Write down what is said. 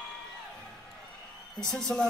And since the last